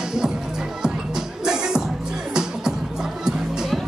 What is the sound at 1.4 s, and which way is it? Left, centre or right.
Music, centre.